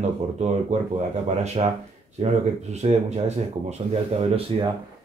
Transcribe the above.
Por todo el cuerpo de acá para allá, sino lo que sucede muchas veces es como son de alta velocidad,